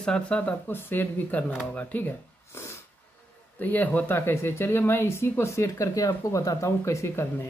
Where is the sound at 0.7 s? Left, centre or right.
Left.